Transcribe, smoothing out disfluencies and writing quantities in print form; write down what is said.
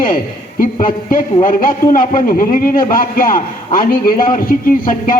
आहे की प्रत्येक वर्गातून आपण हिरिरीने भाग घ्या आणि गेल्या वर्षीची संख्या.